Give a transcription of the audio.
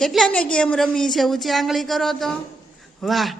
કેટલાને game રમી છે? ઊંચી આંગળી કરો તો. વાહ.